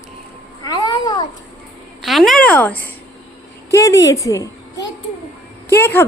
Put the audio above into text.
আনারস। আনারস কে দিয়েছে? কে খাবে?